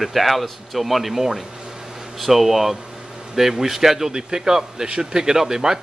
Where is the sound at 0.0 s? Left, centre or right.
Centre.